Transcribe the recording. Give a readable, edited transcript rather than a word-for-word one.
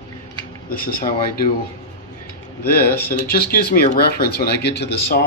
This is how I do this, and it just gives me a reference when I get to the saw.